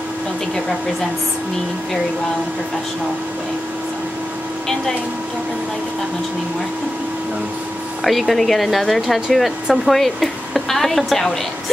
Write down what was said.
I don't think it represents me very well in a professional way. So, and I don't really like it that much anymore. Are you going to get another tattoo at some point? I doubt it.